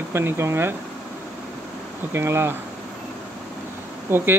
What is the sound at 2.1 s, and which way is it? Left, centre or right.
Speech, right.